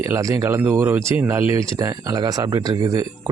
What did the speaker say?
எல்லாத்தையும் கலந்து ஊற வச்சு அள்ளி வச்சுட்டேன். அழகாக சாப்பிட்டுட்டு இருக்குது.